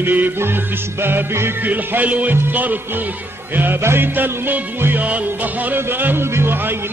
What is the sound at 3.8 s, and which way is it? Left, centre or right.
A man's voice, right.